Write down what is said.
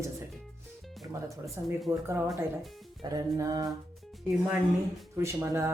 त्याच्यासाठी तर मला थोडासा मेकओव्हर करावा वाटायला आहे, कारण ही मांडणी थोडीशी मला.